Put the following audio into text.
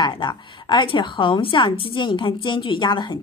的，而且横向之间你看间距压得很。